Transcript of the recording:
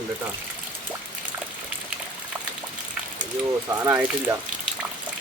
കേട്ടോ. അയ്യോ, സാധനം ആയിട്ടില്ല.